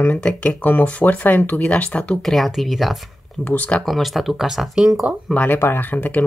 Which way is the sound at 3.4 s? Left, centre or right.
Left.